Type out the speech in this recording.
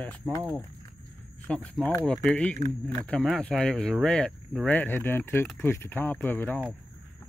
That small, something small up there eating, and I come outside, it was a rat. The rat had done pushed the top of it off.